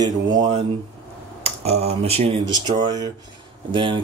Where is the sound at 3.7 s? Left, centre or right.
Right.